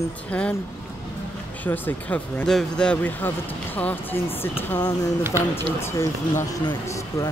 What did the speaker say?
10. Should I say covering? And over there we have a departing Citana Levante 2 from National Express.